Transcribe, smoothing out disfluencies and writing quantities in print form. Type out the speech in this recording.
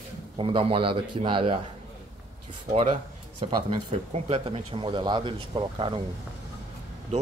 Vamos dar uma olhada aqui na área de fora. Esse apartamento foi completamente remodelado. Eles colocaram